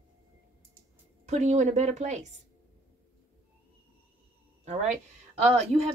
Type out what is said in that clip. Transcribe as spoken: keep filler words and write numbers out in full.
Putting you in a better place. All right. Uh, you have